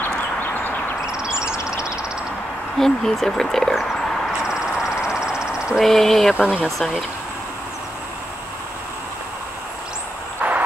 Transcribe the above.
And he's over there, way up on the hillside.